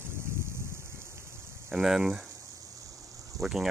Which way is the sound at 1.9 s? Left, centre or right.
Centre.